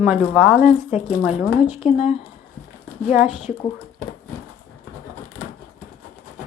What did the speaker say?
Малювали всякі малюночки на ящику.